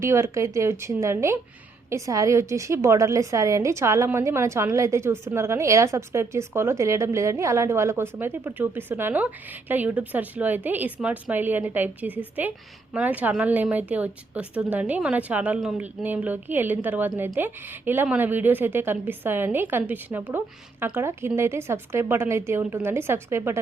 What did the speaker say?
Work అయితే వచ్చిందండి. ఈ శారీ వచ్చేసి బార్డర్లెస్ శారీ అండి. చాలామంది మన ఛానల్ అయితే చూస్తున్నారు కానీ ఎలా సబ్స్క్రైబ్ చేసుకోవాలో తెలియడం లేదండి. అలాంటి వాళ్ళ కోసం అయితే ఇప్పుడు చూపిస్తున్నాను. ఇట్లా యూట్యూబ్ సెర్చ్లో అయితే ఈ స్మార్ట్ స్మైలీ అని టైప్ చేసిస్తే మన ఛానల్ నేమ్ అయితే వస్తుందండి. మన ఛానల్ నేమ్లోకి వెళ్ళిన తర్వాతనైతే ఇలా మన వీడియోస్ అయితే కనిపిస్తాయండి. కనిపించినప్పుడు అక్కడ కింద అయితే సబ్స్క్రైబ్ బటన్ అయితే ఉంటుందండి. Subscribe button.